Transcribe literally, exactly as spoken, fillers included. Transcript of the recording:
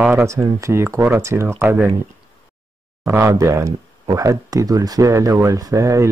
في كرة القدم. رابعا، أحدد الفعل والفاعل.